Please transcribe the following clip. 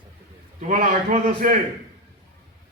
तुम्हाला आठवत असेल.